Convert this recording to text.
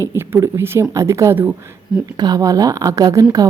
ఇప్పుడు విషయం అది కాదు, కావాలా ఆ గగన్ కావాలా?